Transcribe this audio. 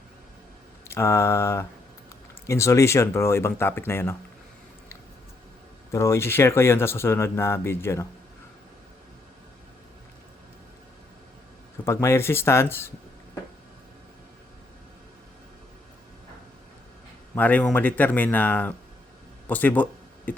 Insulation, pero ibang topic na yun, no? Pero i-share ko yun sa susunod na video, no? So pag may resistance, maaari mong ma-determine na possible.